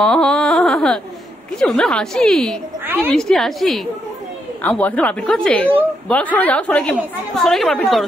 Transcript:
কি সুন্দর হাসি, কি মিষ্টি হাসি। আমার বয়সটা মারপিট করছে। বড় সরে যাও, সরে কি মারপিট করো।